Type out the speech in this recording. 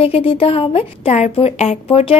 রেখে দিতে হবে। তারপর এক পর্যায়ে।